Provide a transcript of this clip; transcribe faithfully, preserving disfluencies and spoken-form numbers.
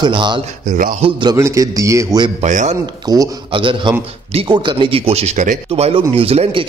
फिलहाल राहुल द्रविड़ के दिए हुए बयान को अगर हम डिकोड करने की कोशिश करें तो भाई लोग, न्यूजीलैंड के।